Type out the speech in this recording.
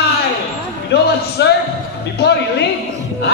You know what, sir? Before you leave,